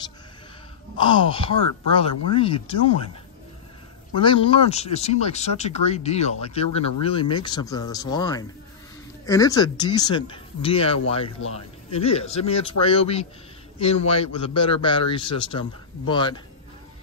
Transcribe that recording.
Oh, Hart, brother, what are you doing? When they launched, it seemed like such a great deal. Like they were going to really make something of this line. And it's a decent DIY line. It is. I mean, it's Ryobi in white with a better battery system, but